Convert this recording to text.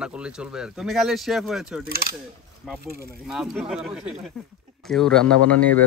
করলেই চলবে আর কি। তুমি খালি শেফ হয়েছো, ঠিক আছে? কেউ রান্না বান্না নিয়ে।